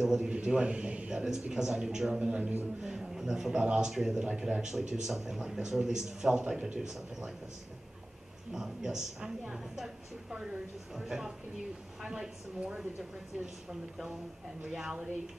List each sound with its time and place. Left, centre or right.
0.0 s speech: centre
0.3 s a man's voice: centre
1.1 s speech: centre
2.2 s a man's voice: right
2.8 s speech: centre
8.5 s speech: centre
11.0 s speech: centre
12.0 s a man's voice: right
14.7 s speech: centre